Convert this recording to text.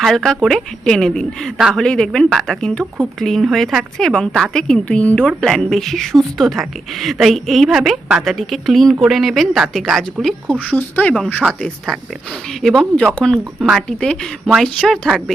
হালকা করে টেনে দিন, তাহলেই দেখবেন পাতা কিন্তু খুব ক্লিন হয়ে থাকছে এবং তাতে কিন্তু ইনডোর প্ল্যান্ট বেশি সুস্থ থাকে। তাই এইভাবে পাতাটিকে ক্লিন করে নেবেন, তাতে গাছগুলি খুব সুস্থ এবং সতেজ থাকবে। এবং যখন মাটিতে ময়েশ্চার থাকবে।